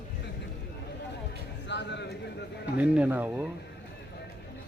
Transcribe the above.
ನಿನ್ನೆ ನಾವು.